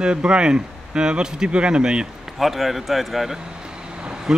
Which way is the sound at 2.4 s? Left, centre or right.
Centre.